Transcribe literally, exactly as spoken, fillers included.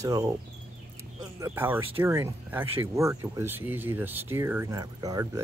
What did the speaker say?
So the power steering actually worked. It was easy to steer in that regard. But